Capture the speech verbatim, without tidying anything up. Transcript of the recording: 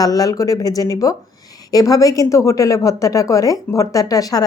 লাল লাল করে ভেজে নিব। এভাবেই কিন্তু হোটেলে ভর্তাটা করে। ভর্তাটা সারা।